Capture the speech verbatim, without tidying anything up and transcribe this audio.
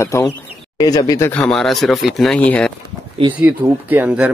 हूँ। पेज अभी तक हमारा सिर्फ इतना ही है। इसी धूप के अंदर।